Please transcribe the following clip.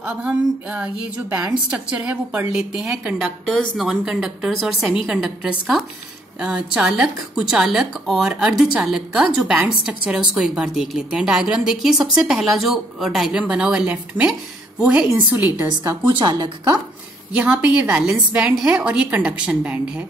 अब हम ये जो बैंड स्ट्रक्चर है वो पढ़ लेते हैं, conductors, non conductors और सेमीकंडक्टर्स का। चालक, कुचालक और अर्धचालक का जो बैंड स्ट्रक्चर है उसको एक बार देख लेते हैं। डायग्राम देखिए, सबसे पहला जो डायग्राम बना हुआ है लेफ्ट में वो है इंसुलेटर्स का, कुचालक का। यहाँ पे ये वैलेंस बैंड है और ये कंडक्शन बैंड है।